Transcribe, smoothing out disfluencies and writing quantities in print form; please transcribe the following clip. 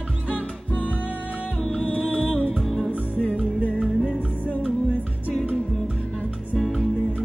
Oh, I send an SOS to the world. I send an